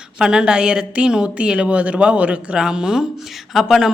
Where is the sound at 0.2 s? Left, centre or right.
Right.